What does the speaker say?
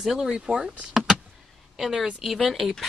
Auxiliary port, and there is even a